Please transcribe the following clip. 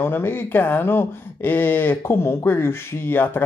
Un americano e comunque riuscì a